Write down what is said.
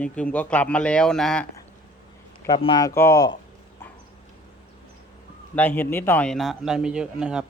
ยังกึมก็กลับมาแล้วนะฮะ กลับมาก็ ได้เห็ดนิดหน่อยนะ ได้ไม่เยอะนะครับ